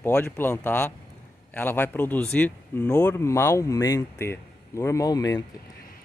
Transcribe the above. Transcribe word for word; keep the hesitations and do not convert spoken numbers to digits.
Pode plantar, ela vai produzir normalmente, normalmente.